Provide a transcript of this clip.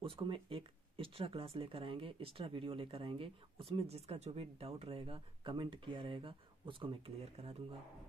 उसको मैं एक एक्स्ट्रा क्लास लेकर आएंगे, एक्स्ट्रा वीडियो लेकर आएंगे, उसमें जिसका जो भी डाउट रहेगा, कमेंट किया रहेगा, उसको मैं क्लियर करा दूंगा।